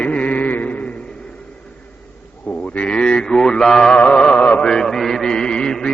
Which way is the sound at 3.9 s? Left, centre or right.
Left.